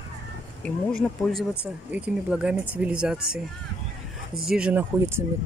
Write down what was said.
И можно пользоваться этими благами цивилизации. Здесь же находится метро.